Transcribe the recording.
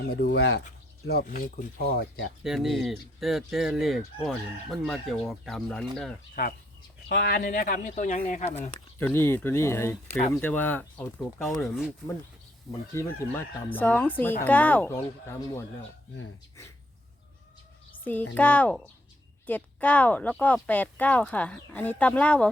มาดูว่ารอบนี้คุณพ่อจะ แต่นี่แต่เลขพ่อนี่มันมาจะออกตามหลังนะ ครับพออ่านนี่นะครับมีตัวหยังแน่ครับมัน ตัวนี้ให้เสริมแต่ว่าเอาตัวเก่าเนี่ยมันบางทีมันสิมาตามหลัง 2 4 มาตามหลัง 9 สองสามงวดแล้ว อืม 49 79แล้วก็89ค่ะ อันนี้ตำเล่าบ่